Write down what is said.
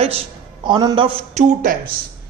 On and off 2 times.